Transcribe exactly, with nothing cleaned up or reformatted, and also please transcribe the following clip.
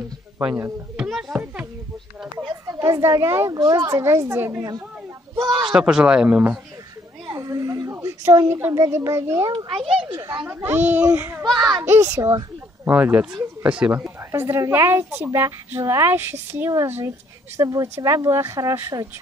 Понятно. Поздравляю его с днем рождения. Что пожелаем ему? Что он никогда не болел. И, и все. Молодец. Спасибо. Поздравляю тебя, желаю счастливо жить, чтобы у тебя была хорошая учеба.